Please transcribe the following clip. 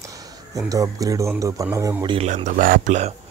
எந்த அப்கிரேடும் வந்து பண்ணவே முடியல இந்த ஆப்பில்.